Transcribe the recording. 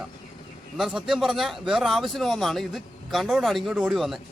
എന്നാൽ സത്യം പറഞ്ഞാൽ വേറെ ആവശ്യത്തിന് വന്നാണ്, ഇത് കണ്ടുകൊണ്ടാണ് ഇങ്ങോട്ട് ഓടി വന്നത്.